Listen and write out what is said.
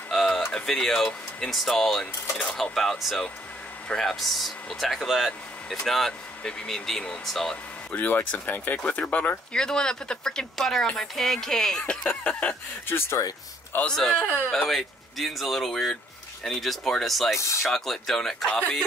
A video install and, you know, help out, so perhaps we'll tackle that. If not, maybe me and Dean will install it. Would you like some pancake with your butter? You're the one that put the freaking butter on my pancake. True story. Also, by the way, Dean's a little weird, and he just poured us like chocolate donut coffee.